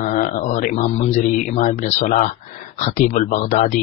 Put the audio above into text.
और इमाम मुंजरी, इमाम इब्न सलाह, ख़तीब अल बगदादी।